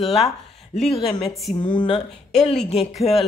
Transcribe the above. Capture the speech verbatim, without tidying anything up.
La, li renmen timoun e li gen kè.